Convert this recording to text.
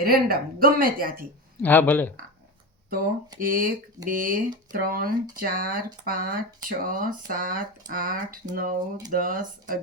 Random ગમે ત્યાંથી. હા, ભલે. તો 1, 2, 3, 4, 5, 6, 7, 8, 9, 10.